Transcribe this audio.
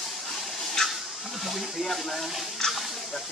Siap, nah.